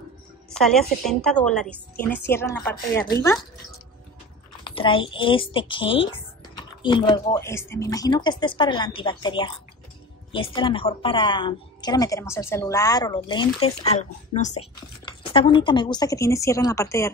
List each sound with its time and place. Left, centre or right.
0.5 s a woman's voice: centre
4.6 s speech: centre